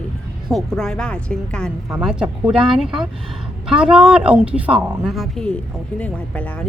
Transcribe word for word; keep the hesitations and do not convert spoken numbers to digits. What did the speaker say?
หกร้อย บาทเช่นกัน สามารถจับคู่ได้นะคะ พระรอดองค์ที่สองนะคะพี่องค์ที่หนึ่งไปแล้ว